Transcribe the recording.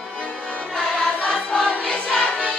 Teraz aspoň.